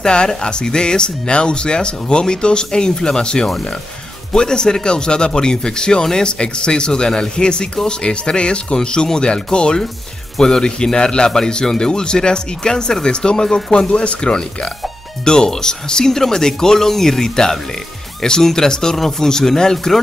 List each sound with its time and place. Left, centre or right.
0.0 s speech: left